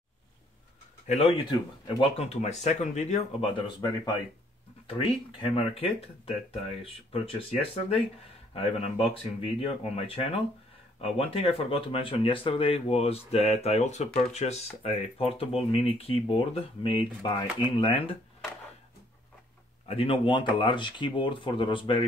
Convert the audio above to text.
Hello YouTube, and welcome to my second video about the Raspberry Pi 3 camera kit that I purchased yesterday. I have an unboxing video on my channel. One thing I forgot to mention yesterday was that I also purchased a portable mini keyboard made by Inland. I did not want a large keyboard for the Raspberry